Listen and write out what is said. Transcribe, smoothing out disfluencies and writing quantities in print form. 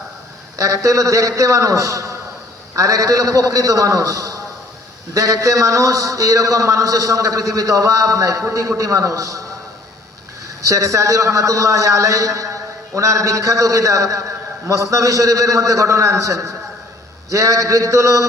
একটা হলো দেখতে মানুষ, আর একটা হলো প্রকৃত মানুষ। দেখতে মানুষ, এইরকম মানুষের সংখ্যা পৃথিবীতে অভাব নাই, কোটি কোটি মানুষ। শেখ সাদি রহমতুল্লাহ আলাই ওনার বিখ্যাত কিতাব মসনবী শরীফের মধ্যে ঘটনা আনছেন যে এক বৃদ্ধ লোক।